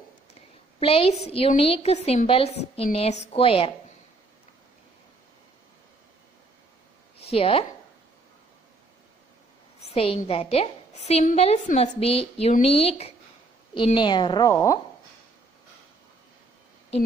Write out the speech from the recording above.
Place unique symbols in a square. Here saying that symbols must be unique in a row. In